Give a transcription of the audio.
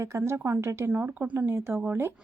ಬೇಕಂದರೆ ಕ್ವಾಂಟಿಟಿ ನೋಡಿಕೊಂಡು ನೀವು ತೊಗೊಳ್ಳಿ.